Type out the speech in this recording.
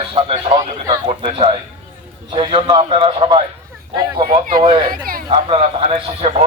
সাথে সহযোগিতা করতে চাই। সেই জন্য আপনারা সবাই ঐক্যবদ্ধ হয়ে আপনারা ধানের শীষে ভোট।